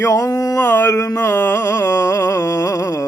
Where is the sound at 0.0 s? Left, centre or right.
Left.